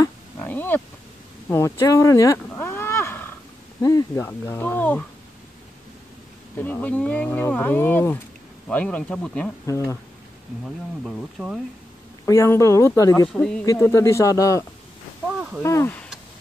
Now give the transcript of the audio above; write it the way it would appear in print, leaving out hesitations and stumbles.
Ngait. Mocel meureun ya. Ah. Gagal. Tuh. Tadi benyeng ngait. Aing urang cabutnya. Heeh. Yang belut coy. Yang belut tadi dia gitu tadi sada. Ah,.